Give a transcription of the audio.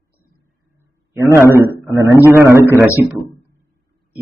ஏன்னா அது அந்த நஞ்சு தான் அதுக்கு ரசிப்பு.